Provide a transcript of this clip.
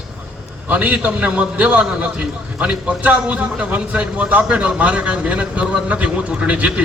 અને એ તમને મત દેવાના નથી. અને 50 બૂથ મને વન સાઈડ મત આપે ને, મારે કાંઈ મહેનત કરવાની નથી, હું ચૂંટણી જીતી.